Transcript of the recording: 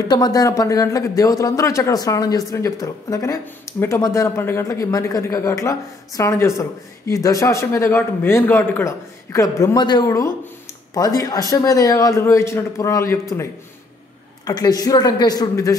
మిట్ట మధ్యాహ్నం 12 గంటలకు దేవతలందరూ వచ్చి అక్కడ స్నానం చేస్తారని చెప్తారు. అందుకనే మిట్ట మధ్యాహ్నం 12 గంటలకి ఈ మణికర్ణిక ఘాట్ల స్నానం చేస్తారు. ఈ దశాశ్వమేధ ఘాట్ మెయిన్ ఘాట్. ఇక్కడ బ్రహ్మదేవుడు 10 అశ్వమేధ యాగాలు నిర్వహించినట్టు పురాణాలు చెప్తున్నాయి. అట్లే శూరటంకేశ్వరుడిని.